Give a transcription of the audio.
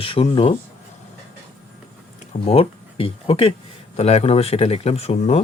0 মোট পি। ওকে, তাহলে এখন আমরা সেটা লিখলাম 0।